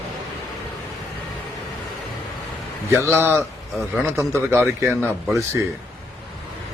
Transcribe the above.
ಎಲ್ಲ ರಣತಂತ್ರಗಾರಿಕೆಯನ್ನು ಬಳಸಿ.